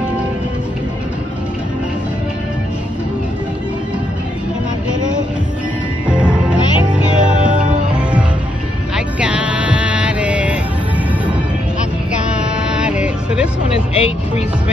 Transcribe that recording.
Can I get it? Thank you. I got it. I got it. So this one is 8 free spins.